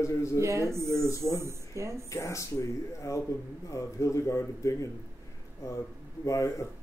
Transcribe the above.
There's one ghastly album of Hildegard of Bingen by a